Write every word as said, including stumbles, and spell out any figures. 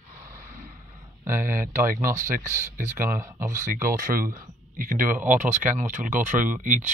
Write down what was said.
Uh, diagnostics is gonna obviously go through. You can do an auto scan, which will go through each.